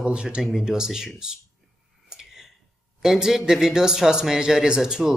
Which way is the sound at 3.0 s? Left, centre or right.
Centre.